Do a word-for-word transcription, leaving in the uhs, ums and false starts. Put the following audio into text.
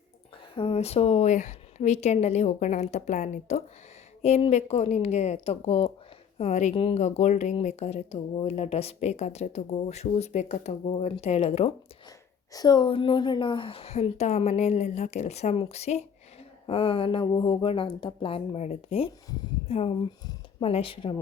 So ವೀಕೆಂಡಲ್ಲಿ ಹೋಗೋಣ ಅಂತ plan ಇತ್ತು. ಏನು ಬೇಕೋ ನಿನಗೆ ತಗೋ, ring, gold ring ಬೇಕಾದರೆ ತಗೋ, ಇಲ್ಲ ಡ್ರೆಸ್ ಬೇಕಾದರೆ ತಗೋ, ಶೂಸ್ ಬೇಕಾ ತಗೋ ಅಂತ ಹೇಳಿದ್ರು. ಸೊ ನೋಡೋಣ ಅಂತ ಮನೆಯಲ್ಲೆಲ್ಲ ಕೆಲಸ ಮುಗಿಸಿ ನಾವು ಹೋಗೋಣ ಅಂತ ಪ್ಲ್ಯಾನ್ ಮಾಡಿದ್ವಿ ಮಲ್ಲೇಶ್ವರಂ.